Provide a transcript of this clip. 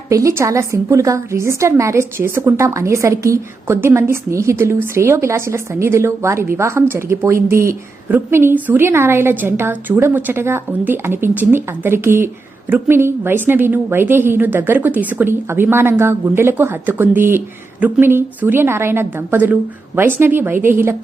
పెళ్లి చాలా సింపుల్ గా రిజిస్టర్ మ్యారేజ్ చేసుకుంటాం అనేసరికి కొద్దిమంది స్నేహితులు, శ్రేయోభిలాషుల సన్నిధిలో వారి వివాహం జరిగిపోయింది. రుక్మిణి సూర్యనారాయణ జంట చూడముచ్చటగా ఉంది అనిపించింది అందరికీ. రుక్మిణి వైష్ణవిను వైదేహిను దగ్గరకు తీసుకుని అభిమానంగా గుండెలకు హత్తుకుంది. రుక్మిణి సూర్యనారాయణ దంపతులు వైష్ణవి వైదేహిల.